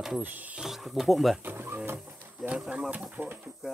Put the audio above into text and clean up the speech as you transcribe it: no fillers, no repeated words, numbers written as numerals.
Terus pupuk, Mbah? Ya, sama pupuk juga.